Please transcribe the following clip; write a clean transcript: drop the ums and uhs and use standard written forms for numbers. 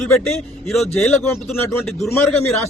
పెట్టి ఈరోజు జైళ్ళకు పంపుతున్నటువంటి దుర్మార్గం ఈ రాష్ట్ర.